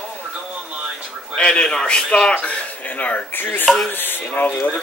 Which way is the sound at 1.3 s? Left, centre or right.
Centre.